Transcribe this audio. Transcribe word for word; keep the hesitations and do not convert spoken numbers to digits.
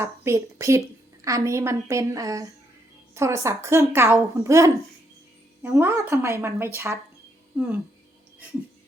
ปิดผิด อันนี้มันเป็นเอ่อ โทรศัพท์เครื่องเก่าเพื่อนๆยังว่าทำไมมันไม่ชัด อืม